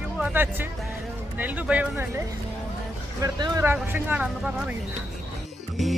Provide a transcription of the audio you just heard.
പോവാത്ത അച്ഛൻ എന്തായാലും ദുബായ് വന്നല്ലേ, ഇവിടുത്തെ ഒരു ആഘോഷം കാണാമെന്ന് പറഞ്ഞറിയില്ല.